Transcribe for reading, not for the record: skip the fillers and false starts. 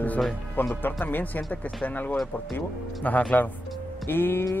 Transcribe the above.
Conductor también siente que está en algo deportivo. Ajá, claro. Y